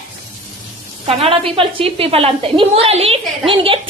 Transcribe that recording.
Kannada people cheap people ಅಂತೆ. ನಿಮ್ಮೂರಲ್ಲಿ ನಿನ್ಗೆ.